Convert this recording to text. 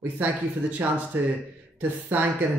We thank you for the chance to thank and